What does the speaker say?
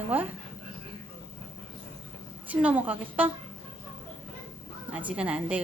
거야? 침 넘어가겠어? 아직은 안 돼.